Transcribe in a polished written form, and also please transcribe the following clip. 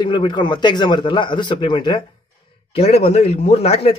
ತಿಂಗಳು ಬಿಟ್ಕೊಂಡು ಮತ್ತೆ ಎಕ್ಸಾಮ್ ಬರುತ್ತಲ್ಲ, ಅದು ಸಪ್ಲಿಮೆಂಟ್ರಿ. ಕೆಳಗಡೆ ಬಂದು ಇಲ್ಲಿ 3 4ನೇ.